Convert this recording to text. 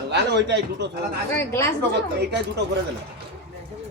আরে ওইটাই দুটো গ্লাস। এইটাই দুটো করে দিলাম।